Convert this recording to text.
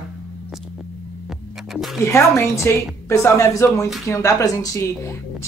E realmente, hein, o pessoal me avisou muito que não dá pra gente ir.